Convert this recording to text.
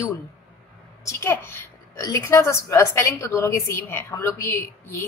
ठीक है, लिखना तो स्पेलिंग तो दोनों के सेम है, हम लोग भी यही।